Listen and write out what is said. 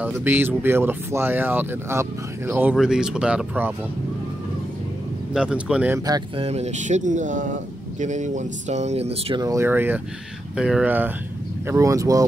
The bees will be able to fly out and up and over these without a problem. Nothing's going to impact them, and it shouldn't get anyone stung in this general area. Everyone's well